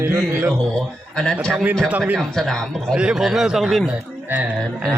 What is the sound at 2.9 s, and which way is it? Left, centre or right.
Speech, centre.